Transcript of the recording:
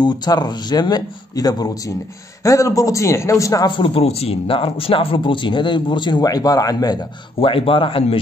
يترجم إلى بروتين. هذا البروتين إحنا واش نعرفوا البروتين؟ واش نعرف البروتين؟ هذا البروتين هو عبارة عن ماذا؟ هو عبارة عن.